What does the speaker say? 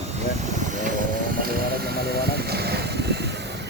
Yan. So, maliwanag na maliwanag.